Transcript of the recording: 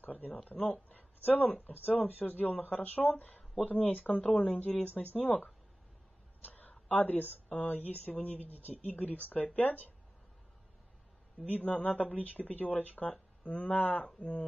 Координаты. Но в целом все сделано хорошо. Вот у меня есть контрольный интересный снимок. Адрес, если вы не видите, Игоревская 5. Видно на табличке пятерочка. На